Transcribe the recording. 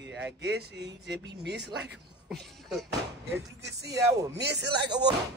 I guess you just be missing like a As you can see, I was missing like a.